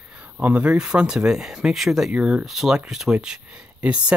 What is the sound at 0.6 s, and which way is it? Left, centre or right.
Speech, centre.